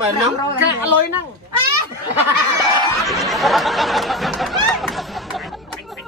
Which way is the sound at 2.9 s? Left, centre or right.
Centre.